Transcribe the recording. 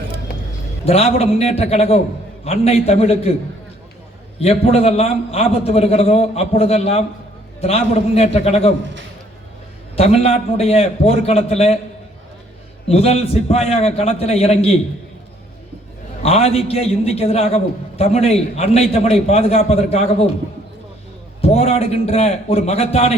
திராவிட முன்னேற்ற கழகம் அன்னை தமிழுக்கு எப்பொழுதெல்லாம் ஆபத்து வருகிறதோ அப்பொழுதெல்லாம் திராவிட முன்னேற்ற கழகம் தமிழ்நாட்டினுடைய போர்க்களத்தில் முதல் சிப்பாயாக களத்தில் இறங்கி ஆதிக்க இந்திக்கு எதிராகவும் தமிழை, அன்னை தமிழை பாதுகாப்பதற்காகவும் போராடுகின்ற ஒரு மகத்தான.